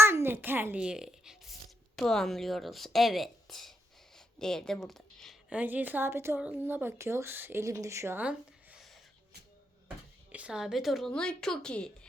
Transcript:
Anne terliği puanlıyoruz. Evet. Diğeri de burada. Önce isabet oranına bakıyoruz. Elimde şu an. İsabet oranı çok iyi.